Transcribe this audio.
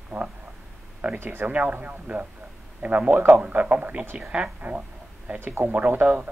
Đúng không? Là địa chỉ giống nhau thôi cũng được. Và mỗi cổng phải có một địa chỉ khác, đúng không? Đấy, trên cùng một router.